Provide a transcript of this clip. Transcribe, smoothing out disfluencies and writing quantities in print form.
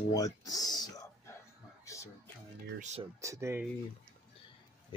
What's up, Mike Sertine here. So today